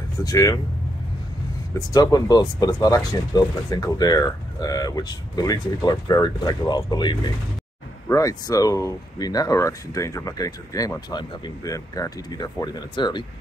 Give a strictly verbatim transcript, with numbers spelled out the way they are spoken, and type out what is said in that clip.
The gym. It's Dublin Bus, but it's not actually in Dublin, it's in Kildare, uh, which the Leeds people are very protective of, believe me. Right, so we now are actually in danger of not getting to the game on time, having been guaranteed to be there forty minutes early.